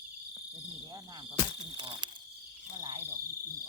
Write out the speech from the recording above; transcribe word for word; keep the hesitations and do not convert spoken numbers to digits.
แต่นี่แล้วน้ำก็ไม่กินออก ก็หลายดอกมันกินออก